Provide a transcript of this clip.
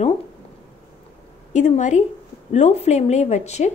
இது மாதிரி லோ ஃப்ளேம்லேயே வச்சு.